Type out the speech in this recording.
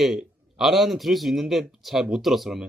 알아는 들을 수 있는데 잘 못 들었어, 그러면.